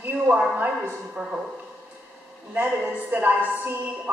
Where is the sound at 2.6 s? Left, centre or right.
Right.